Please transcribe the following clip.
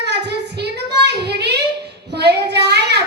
মাঝে চিন্ময় হেরি হয়ে যায়।